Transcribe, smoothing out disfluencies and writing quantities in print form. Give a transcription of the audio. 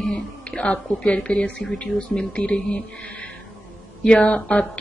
हैं कि आपको प्यारी प्यारी ऐसी वीडियोस मिलती रहें या आपकी।